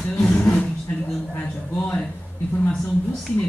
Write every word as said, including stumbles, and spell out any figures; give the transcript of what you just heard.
A gente está ligando o rádio agora, informação do Cine.